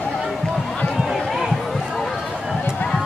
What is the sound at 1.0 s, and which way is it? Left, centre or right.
Run, centre.